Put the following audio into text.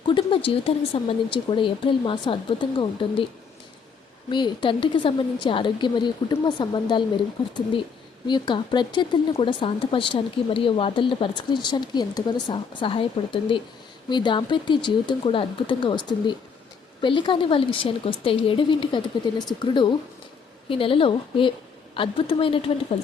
కుటుంబ జీవితానికి సంబంధించి కూడా ఏప్రిల్ మాసం అద్భుతంగా ఉంటుంది. మీ తండ్రికి సంబంధించి ఆరోగ్యం మరియు కుటుంబ సంబంధాలు మెరుగుపడుతుంది. మీ యొక్క ప్రత్యర్థులను కూడా శాంతపరచడానికి మరియు వాదనలను పరిష్కరించడానికి ఎంతగానో సహాయపడుతుంది. మీ దాంపత్య జీవితం కూడా అద్భుతంగా వస్తుంది. పెళ్లి కాని వాళ్ళ విషయానికి వస్తే ఏడవ ఇంటికి అధిపతి అయిన శుక్రుడు ఈ నెలలో అద్భుతమైనటువంటి ఫలితాలు.